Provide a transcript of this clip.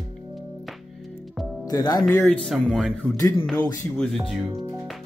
That I married someone who didn't know she was a Jew.